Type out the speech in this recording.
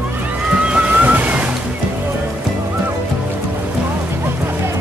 (no speech)